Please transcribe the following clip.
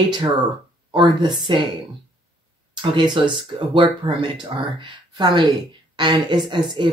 Greater or the same. Okay, so it's a work permit or family, and it's as if